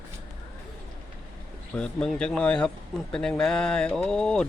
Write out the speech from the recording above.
เปิดมึงจักหน่อยครับ มันเป็นยังไงโอ้